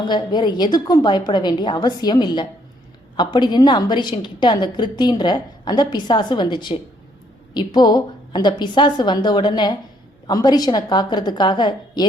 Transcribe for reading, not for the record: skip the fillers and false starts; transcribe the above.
வேற எதுக்கும் பயப்பட வேண்டிய அவசியம் இல்லை. அப்படி நின்ன அம்பரீஷன் கிட்ட அந்த கிருத்தின்ற அந்த பிசாசு வந்துச்சு. இப்போ அந்த பிசாசு வந்த உடனே அம்பரீஷனை காக்கிறதுக்காக.